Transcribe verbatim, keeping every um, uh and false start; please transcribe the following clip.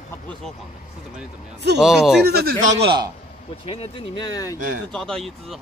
他不会说谎的，是怎么样怎么样的？是我真的在这里抓过了。我前年这里面也是抓到一只。